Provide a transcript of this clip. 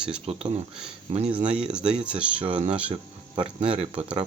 З Плутоном. Мені здається, що наші партнери потрапили.